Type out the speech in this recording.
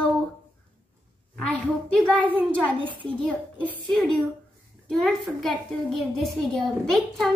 I hope you guys enjoy this video. If you do, do not forget to give this video a big thumbs